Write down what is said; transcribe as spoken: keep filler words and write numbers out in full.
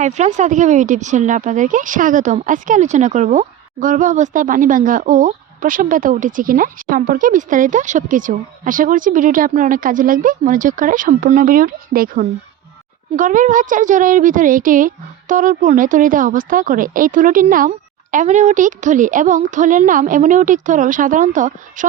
Hi friends, Sadika YouTube চ্যানেলে আপনাদেরকে স্বাগতম। আজকে আলোচনা করব গর্ভ অবস্থায় পানি ভাঙ্গা ও প্রসব ব্যথা উঠেছে কিনা সম্পর্কে বিস্তারিত সব কিছু। আশা করছি ভিডিওটি আপনার অনেক কাজে লাগবে। মনোযোগ করে সম্পূর্ণ ভিডিওটি দেখুন। গর্ভের বাচ্চার জরায়ুর ভিতরে একটি তরলপূর্ণ তলিতে অবস্থা করে। এই থলিটির নাম অ্যামনিওটিক থলি এবং থলের নাম অ্যামনিওটিক তরল। সাধারণত।